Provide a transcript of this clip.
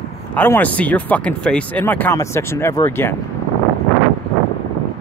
I don't want to see your fucking face in my comment section ever again.